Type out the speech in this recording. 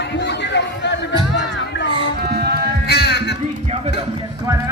ผู้ที่ลงเงินเป็นตัวสำรอง ที่เขียวไม่ต้องเปลี่ยนตัวนะ